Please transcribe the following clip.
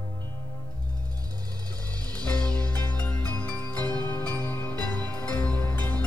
(no speech)